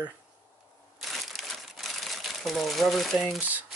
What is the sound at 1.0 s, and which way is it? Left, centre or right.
Crumpling, centre.